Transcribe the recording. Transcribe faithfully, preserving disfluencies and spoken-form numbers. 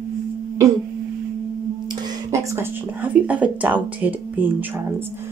Next question, have you ever doubted being trans?